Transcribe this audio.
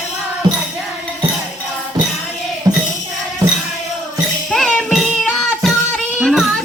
હે મીરા તારી.